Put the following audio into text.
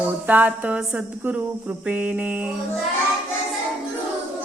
होतात सद्गुरु कृपेने.